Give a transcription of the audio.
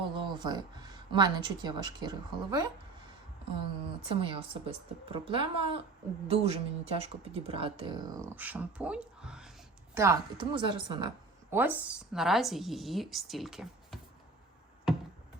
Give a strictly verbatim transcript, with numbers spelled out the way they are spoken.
Голови. У мене чуттєва шкіра голови. Це моя особиста проблема. Дуже мені тяжко підібрати шампунь. Так, і тому зараз вона ось наразі її стільки.